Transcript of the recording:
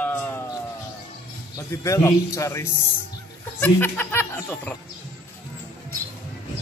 Ma-develop, charis. Ito.